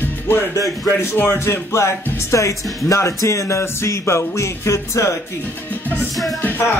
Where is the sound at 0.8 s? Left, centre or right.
Left.